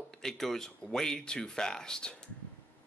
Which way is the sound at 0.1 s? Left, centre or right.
Centre.